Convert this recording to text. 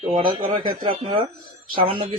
তো অর্ডার করার ক্ষেত্রে আপনারা সামান্য কিছু।